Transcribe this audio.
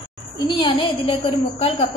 ഇനി ഞാൻ ഇതിലേക്കൊരു 3/4 കപ്പ്